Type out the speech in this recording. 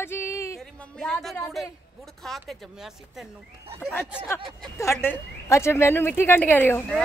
जी। तेरी मम्मी ने राधे राधे। गुड़ खा के जम्या सी तैनू। अच्छा। खंड। अच्छा, मैनू मिट्ठी खंड कह रहे हो?